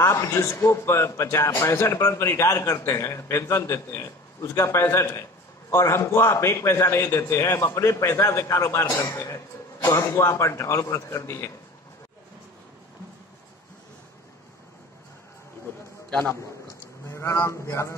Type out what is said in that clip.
आप जिसको 65 बरस में रिटायर करते हैं, पेंशन देते हैं, उसका 65 है, और हमको आप एक पैसा नहीं देते हैं, हम अपने पैसा से कारोबार करते हैं, तो हमको आप 58 बरस कर दिए हैं। क्या नाम है आपका? मेरा नाम दयानंद।